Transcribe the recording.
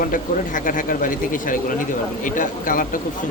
Contact করে ঢাকার বাইরে থেকে এই শাড়িগুলো নিতে পারবেন। এটা কালারটা খুব সুন্দর।